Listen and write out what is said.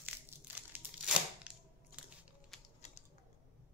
(no speech)